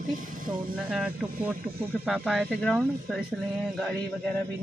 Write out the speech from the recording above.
तो टुकू और टुकू के पापा आए थे ग्राउंड, तो इसलिए गाड़ी वगैरह भी।